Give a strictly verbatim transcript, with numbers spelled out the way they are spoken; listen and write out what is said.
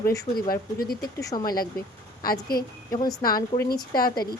বৃহস্পতিবার, পুজো দিতে একটু সময় লাগবে। আজকে যখন স্নান করে নিয়েছি তাড়াতাড়ি।